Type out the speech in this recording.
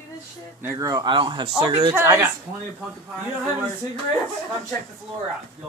This shit. Negro, I don't have cigarettes. I got plenty of pumpkin pie. You don't have any cigarettes? Come check the floor out. You'll